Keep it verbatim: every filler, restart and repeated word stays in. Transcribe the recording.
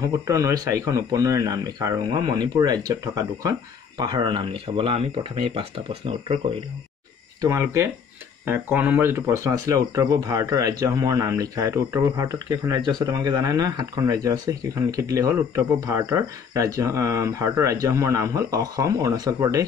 ব্ৰহ্মপুত্ৰ নৈৰ চাৰিখন উপনৈৰ নাম লিখা আৰু মণিপুৰ ৰাজ্যত থকা দুখন পাহাৰৰ নাম লিখা। ব'লা আমি প্ৰথমে এই পাঁচটা প্ৰশ্নৰ উত্তৰ কৰি লওঁ। তোমালোকে ক নম্বৰ যিটো প্ৰশ্ন আছিলে, উত্তৰ পূব ভাৰতৰ ৰাজ্যসমূহৰ নাম লিখা, এইটো উত্তৰ পূব ভাৰতত কেইখন ৰাজ্য আছে তোমালোকে জানাই নহয়, সাতখন ৰাজ্য আছে, সেইকেইখন লিখি দিলেই হ'ল। উত্তৰ পূব ভাৰতৰ ৰাজ্য ভাৰতৰ ৰাজ্যসমূহৰ নাম হ'ল অসম, অৰুণাচল প্ৰদেশ।